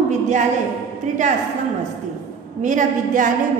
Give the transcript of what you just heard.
विद्यालये क्रीडास्थलम् अस्ति। मेरा विद्यालय।